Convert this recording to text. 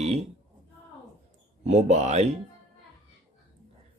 Mobile.